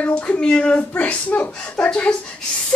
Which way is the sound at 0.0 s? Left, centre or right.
Left.